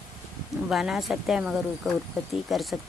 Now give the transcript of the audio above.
बना सकता है, मगर उसका उत्पत्ति कर सकता।